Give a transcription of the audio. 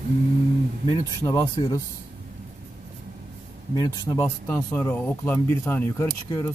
Menü tuşuna basıyoruz. Menü tuşuna bastıktan sonra oklan bir tane yukarı çıkıyoruz.